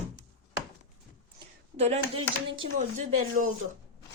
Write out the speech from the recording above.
Dolandırıcının kim olduğu belli oldu.